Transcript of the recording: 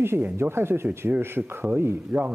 据一些研究，太岁水其实是可以让。